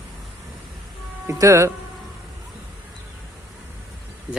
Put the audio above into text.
इथं.